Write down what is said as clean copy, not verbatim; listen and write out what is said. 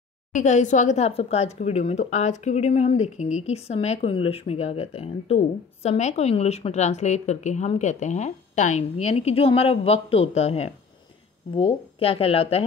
ठीक है, स्वागत है आप सबका आज की वीडियो में। तो आज की वीडियो में हम देखेंगे कि समय को इंग्लिश में क्या कहते हैं। तो समय को इंग्लिश में ट्रांसलेट करके हम कहते हैं टाइम, यानी कि जो हमारा वक्त होता है वो क्या कहलाता है।